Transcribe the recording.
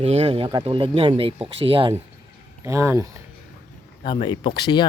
Yan, katulad niyan, may epoxy yan. Yan. May epoxy yan.